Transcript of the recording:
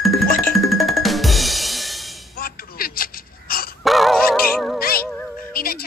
Okay. What to do? Okay.